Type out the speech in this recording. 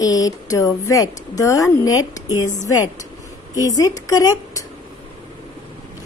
Wet. The net is wet. Is it correct?